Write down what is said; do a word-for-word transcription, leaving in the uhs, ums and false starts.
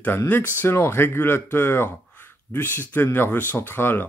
Un excellent régulateur du système nerveux central.